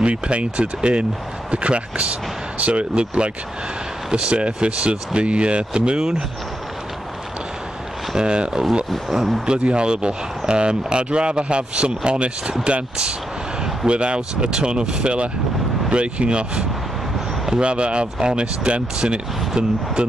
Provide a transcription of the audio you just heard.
Repainted in the cracks so it looked like the surface of the moon. Bloody horrible. I'd rather have some honest dents without a ton of filler breaking off. I'd rather have honest dents in it than